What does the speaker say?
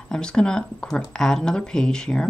I'm just gonna add another page here.